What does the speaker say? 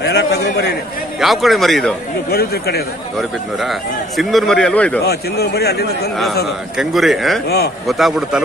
ಯಾವ ಕಡೆ ಮರಿ ಇದು? ಗೌರಿಬಿದನೂರ. ಸಿಂಧೂರ್ ಮರಿ ಅಲ್ವಾ ಇದು? ಕೆಂಗುರಿ ಗೊತ್ತಾಗ್ಬಿಡುತ್ತಲ್ವಾ?